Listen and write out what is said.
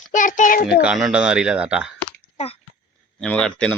നിങ്ങൾ കാണുന്നുണ്ടോന്ന് അറിയില്ല താട്ടാ. നമുക്ക് അടുത്തന്നെ.